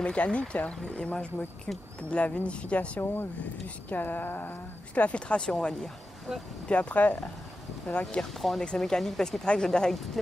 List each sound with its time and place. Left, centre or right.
0.0 s speech: left
3.6 s speech: left
4.9 s speech: left
6.7 s speech: left
8.2 s speech: centre